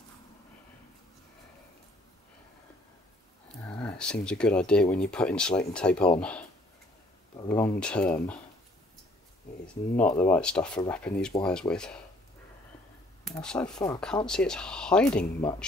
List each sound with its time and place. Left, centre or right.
3.6 s speech: centre
7.4 s speech: centre
9.9 s speech: centre
13.2 s speech: centre